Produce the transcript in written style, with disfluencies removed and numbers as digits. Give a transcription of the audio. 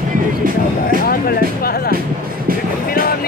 Ah, con la espada. Mira.